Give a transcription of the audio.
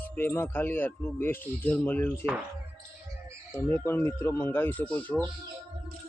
સ્પ્રેમાં ખાલી આટલું best result મળેલું છે. તમે પણ મિત્રો મંગાવી શકો છો.